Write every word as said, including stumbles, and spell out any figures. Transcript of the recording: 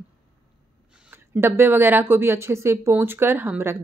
डब्बे वगैरह को भी अच्छे से पोंछ कर हम रख।